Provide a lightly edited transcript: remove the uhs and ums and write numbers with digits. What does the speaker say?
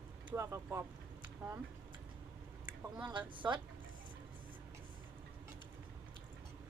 ถั่วก็กรอบ หอม ผักม่วงก็สด